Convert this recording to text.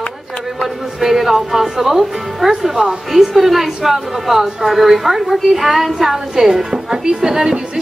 Everyone who's made it all possible. First of all, please put a nice round of applause for our very hardworking and talented, our Peace Atlanta musicians.